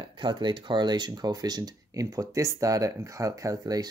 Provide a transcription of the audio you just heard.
Calculate the correlation coefficient, input this data and calculate.